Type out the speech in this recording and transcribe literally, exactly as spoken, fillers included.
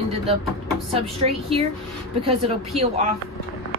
Into the substrate here because it'll peel off.